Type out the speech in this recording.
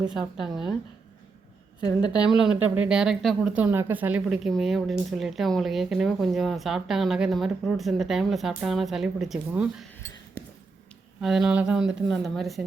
சாப்பிட்டாங்க. சரி, இந்த டைமில் வந்துட்டு அப்படியே டேரெக்டாக கொடுத்தோம்னாக்கா சளி பிடிக்குமே அப்படின்னு சொல்லிட்டு அவங்களுக்கு ஏற்கனவே கொஞ்சம் சாப்பிட்டாங்கனாக்கா இந்த மாதிரி ஃப்ரூட்ஸ் இந்த டைமில் சாப்பிட்டாங்கன்னா சளி பிடிச்சிக்கும். அதனால தான் வந்துட்டு நான் அந்த மாதிரி செஞ்சு.